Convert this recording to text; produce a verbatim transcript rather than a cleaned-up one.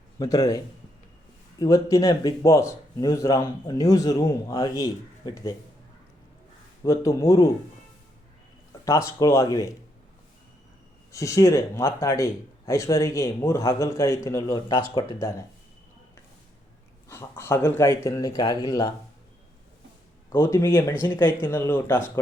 ಮಿತ್ರರೇ, ಇವತ್ತಿನ big boss news Ram news room ಆಗಿ ಬಿಟ್ಟಿದೆ. ಇವತ್ತು ಮೂರು ಟಾಸ್ಕ್ಗಳು ಆಗಿವೆ. ಶಿಶಿರ್ ಮಾತನಾಡಿ ಐಶ್ವರ್ಯಗೆ ಮೂರು ಹಾಗಲಕಾಯಿ ತಿನ್ನಲು ಟಾಸ್ಕ್ ಕೊಟ್ಟಿದ್ದಾನೆ. ಹಾಗಲಕಾಯಿ ತಿನ್ನಲಿಕ್ಕೆ ಆಗಿಲ್ಲ. ಗೌತಮಿಗೆ ಮೆಣಸಿನಕಾಯಿ ತಿನ್ನಲು ಟಾಸ್ಕ್.